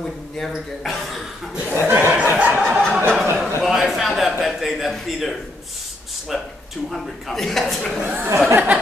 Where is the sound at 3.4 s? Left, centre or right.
Centre.